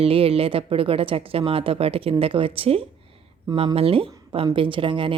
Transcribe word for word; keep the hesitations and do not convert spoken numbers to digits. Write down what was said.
మళ్ళీ వెళ్ళేటప్పుడు కూడా చక్కగా మాతో పాటు కిందకు వచ్చి మమ్మల్ని పంపించడం కానీ.